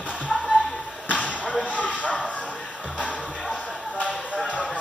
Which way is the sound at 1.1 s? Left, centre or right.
Left.